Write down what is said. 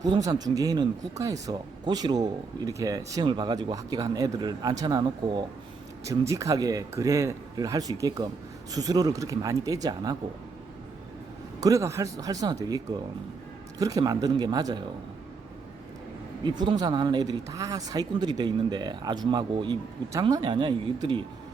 부동산 중개인은 국가에서 고시로 이렇게 시험을 봐가지고 합격한 애들을 앉혀놔 놓고 정직하게 거래를 할 수 있게끔 수수료를 그렇게 많이 떼지 안 하고 거래가 활성화되게끔 그렇게 만드는 게 맞아요. 이 부동산 하는 애들이 다 사기꾼들이 돼 있는데 아줌마고 이 장난이 아니야. 이들이.